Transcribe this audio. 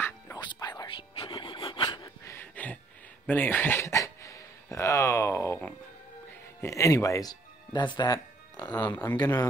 No spoilers. But anyway, oh. Anyways, that's that. I'm gonna.